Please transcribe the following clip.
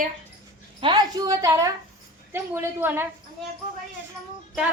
હા, શું હે તારા? કેમ બોલે તું આના? અને એકો કરી એટલે હું. તારા.